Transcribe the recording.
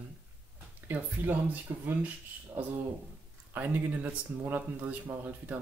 Ja, viele haben sich gewünscht, also einige in den letzten Monaten, dass ich mal halt wieder